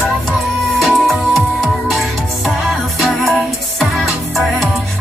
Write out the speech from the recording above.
So free, so free.